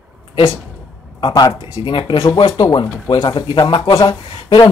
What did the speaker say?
Es aparte. Si tienes presupuesto, bueno, pues puedes hacer quizás más cosas, pero